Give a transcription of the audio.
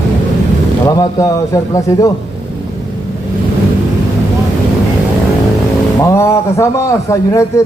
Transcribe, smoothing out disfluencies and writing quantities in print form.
Salamat, Sir Placido. Mga kasama sa United